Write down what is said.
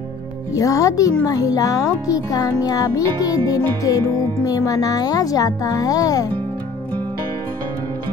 यह दिन महिलाओं की कामयाबी के दिन के रूप में मनाया जाता है।